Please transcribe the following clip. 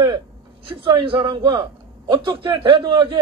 휩싸인 사람과 어떻게 대등하게.